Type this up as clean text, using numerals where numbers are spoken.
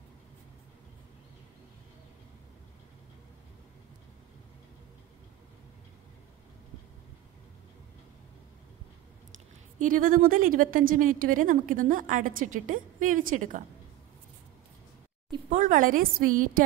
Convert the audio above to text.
20 മുതൽ 25 മിനിറ്റ് വരെ നമുക്കിതൊന്ന് അടച്ചിട്ടിട്ട് വേവിച്ചെടുക്കാം. ഇപ്പോൾ വളരെ സ്വീറ്റ്.